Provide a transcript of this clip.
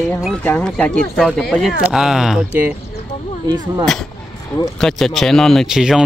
Không chả chỉ cho cho bây giờ. À. Có chế ý mà. Có chế nó chỉ trong.